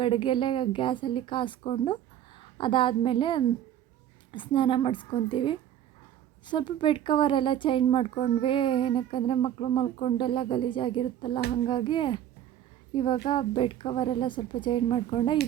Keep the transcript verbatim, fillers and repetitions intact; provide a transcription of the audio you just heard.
ಅಡುಗೆಲ್ಲೇ ಗ್ಯಾಸಲ್ಲಿ ಕಾಯಿಸ್ಕೊಂಡು ಅದಾದಮೇಲೆ ಸ್ನಾನ ಮಾಡಿಸ್ಕೊತೀವಿ. ಸ್ವಲ್ಪ ಬೆಡ್ ಕವರೆಲ್ಲ ಚೇಂಜ್ ಮಾಡ್ಕೊಂಡ್ವಿ, ಏನಕ್ಕಂದರೆ ಮಕ್ಕಳು ಮಲ್ಕೊಂಡೆಲ್ಲ ಗಲೀಜಾಗಿರುತ್ತಲ್ಲ, ಹಾಗಾಗಿ ಇವಾಗ ಬೆಡ್ ಕವರೆಲ್ಲ ಸ್ವಲ್ಪ ಚೇಂಜ್ ಮಾಡಿಕೊಂಡೆ.